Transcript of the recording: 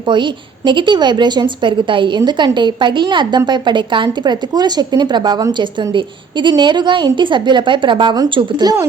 పోయి negative vibrations పెరుగుతాయి. ఎందుకంటే పగిలిన అద్దంపై పడే కాంతి ప్రతికూల శక్తిని ప్రభావం చేస్తుంది. ఇది నేరుగా ఇంటి సభ్యులపై ప్రభావం చూపుతుంది.